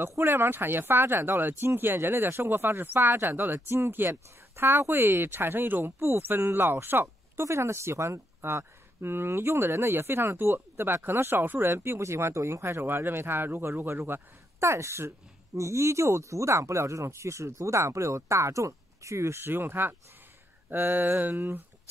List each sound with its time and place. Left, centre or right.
0.3 s speech: right
5.9 s speech: right
6.2 s speech: right
14.6 s speech: right